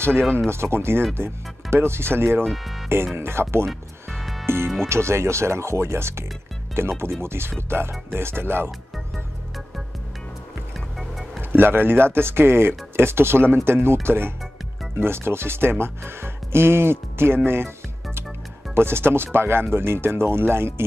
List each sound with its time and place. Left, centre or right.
0.5 s speech: right
2.4 s speech: centre
3.2 s speech: right
3.6 s music: centre
4.5 s speech: right
11.0 s music: centre
11.5 s speech: right
18.8 s speech: right